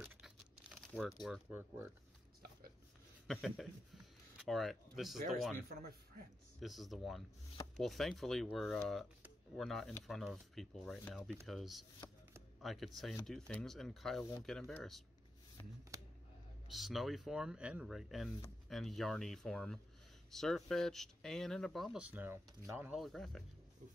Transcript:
Work, work, work, work. Stop it. All right, this is the one. In front of my friends. This is the one. Well, thankfully we're not in front of people right now because I could say and do things, and Kyle won't get embarrassed. Snowy form and yarny form. Sirfetch'd and an Abomasnow, non-holographic.